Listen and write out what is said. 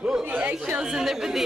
The eggshells in there, but the